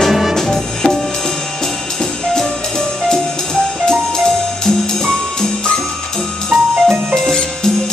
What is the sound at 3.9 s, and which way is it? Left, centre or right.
Music, centre.